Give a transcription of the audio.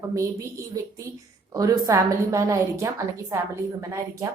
അപ്പൊ may be ഈ വ്യക്തി ഒരു ഫാമിലി മാൻ ആയിരിക്കാം, അല്ലെങ്കിൽ ഫാമിലി വുമൻ ആയിരിക്കാം.